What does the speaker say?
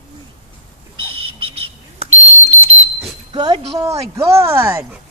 Good boy, good.